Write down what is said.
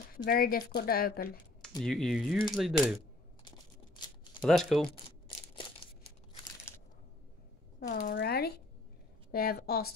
Very difficult to open. You usually do. Well, that's cool. Alrighty. We have Austin.